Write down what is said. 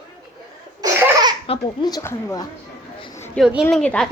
아, 뭐 없는 척 하는 거야. 여기 있는 게 나.